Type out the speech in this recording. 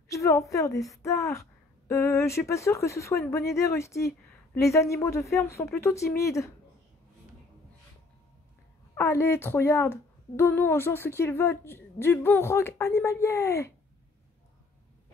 Je veux en faire des stars. Je suis pas sûre que ce soit une bonne idée, Rusty. Les animaux de ferme sont plutôt timides. Allez, Troyard, donnons aux gens ce qu'ils veulent, du bon rock animalier.